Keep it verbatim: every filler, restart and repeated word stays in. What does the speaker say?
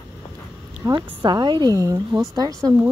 How exciting. We'll start some more.